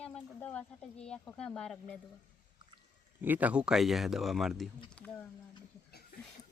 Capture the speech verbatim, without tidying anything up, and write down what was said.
આમાં તો દવા છાંટે જઈએ, આખો ઘા બારક ને દવા. એ તો હુકાઈ જાય, દવા મારી દી. દવા મારી.